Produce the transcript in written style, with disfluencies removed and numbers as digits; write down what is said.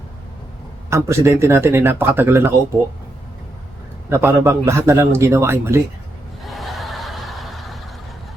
Ang presidente natin ay napakatagal na nakaupo na para bang lahat na lang ng ginawa ay mali.